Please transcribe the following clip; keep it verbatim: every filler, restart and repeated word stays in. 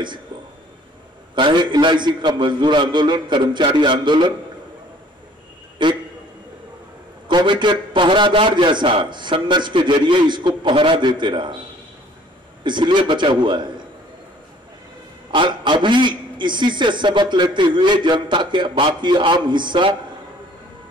को। काहे L I C का मजदूर आंदोलन, कर्मचारी आंदोलन एक कमिटेड पहरादार जैसा संघर्ष के जरिए इसको पहरा देते रहा, इसलिए बचा हुआ है। और अभी इसी से सबक लेते हुए जनता के बाकी आम हिस्सा।